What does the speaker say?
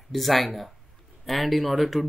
Designer. And in order to